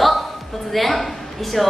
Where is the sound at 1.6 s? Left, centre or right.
Centre.